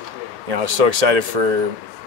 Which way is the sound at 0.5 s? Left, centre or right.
Right.